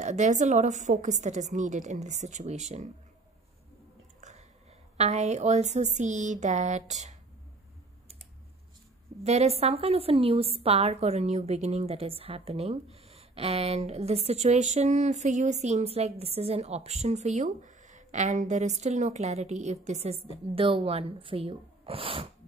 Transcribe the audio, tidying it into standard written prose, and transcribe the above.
There's a lot of focus that is needed in this situation. I also see that there is some kind of a new spark or a new beginning that is happening, and the situation for you seems like this is an option for you, and there is still no clarity if this is the one for you.